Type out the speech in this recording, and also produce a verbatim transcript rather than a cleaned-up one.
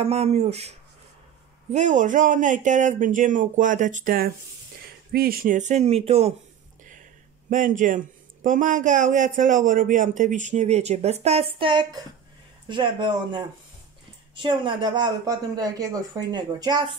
Mam już wyłożone i teraz będziemy układać te wiśnie. Syn mi tu będzie pomagał. Ja celowo robiłam te wiśnie, wiecie, bez pestek, żeby one się nadawały potem do jakiegoś fajnego ciasta.